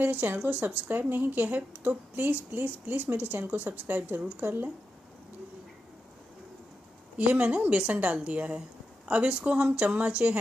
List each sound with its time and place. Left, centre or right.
0.0 s a woman's voice: right
7.2 s a woman's voice: right